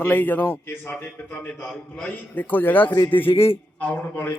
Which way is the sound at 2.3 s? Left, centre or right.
Left.